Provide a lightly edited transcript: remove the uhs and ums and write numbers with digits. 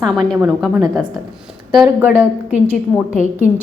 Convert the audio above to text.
सामान्य मनुका म्हणत असतात. तर गडद, किंचित मोठे, किंचित.